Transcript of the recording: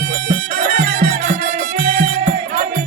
(no speech)